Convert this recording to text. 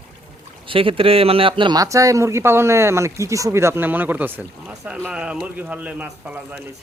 সেক্ষেত্রে মানে আপনার মাচায় মুরগি পালনে মানে কি কি সুবিধা আপনি মনে করতেছেন? মাছ মুরগি ফাললে মাছ পালা যায় নিচে।